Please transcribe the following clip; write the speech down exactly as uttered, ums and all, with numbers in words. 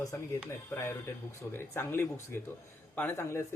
सहसा मी घेत नाहीत प्रायोरिटेड बुक्स वगैरे, चांगले बुक्स घेतो. पानं चांगले असतील.